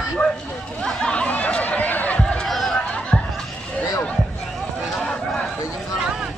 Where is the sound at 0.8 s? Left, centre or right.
Centre.